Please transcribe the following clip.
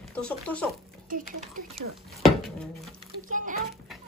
Tusok-tusok. Tusok-tusok.